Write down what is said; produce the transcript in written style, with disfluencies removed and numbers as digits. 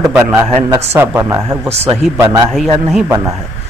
बना है, नक्शा बना है, वो सही बना है या नहीं बना है।